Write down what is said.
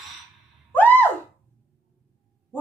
Woo!